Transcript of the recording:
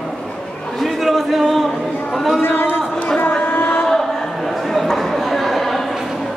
조심히 들어가세요. 감사합니다.